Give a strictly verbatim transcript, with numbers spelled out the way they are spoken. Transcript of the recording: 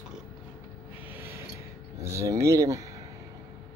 Замерим.